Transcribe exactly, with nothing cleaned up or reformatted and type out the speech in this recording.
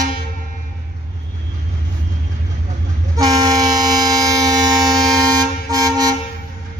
(no speech)